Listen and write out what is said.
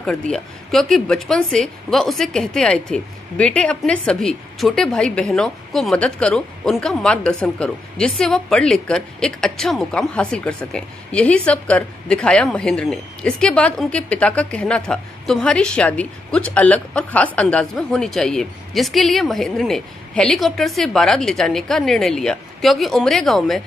कर दिया, क्योंकि बचपन से वह उसे कहते आए थे, बेटे अपने सभी छोटे भाई बहनों को मदद करो, उनका मार्गदर्शन करो, जिससे वह पढ़ लिख कर एक अच्छा मुकाम हासिल कर सकें। यही सब कर दिखाया महेंद्र ने। इसके बाद उनके पिता का कहना था, तुम्हारी शादी कुछ अलग और खास अंदाज में होनी चाहिए, जिसके लिए महेंद्र ने हेलीकॉप्टर से बारात ले जाने का निर्णय लिया, क्योंकि उमरे गांव में।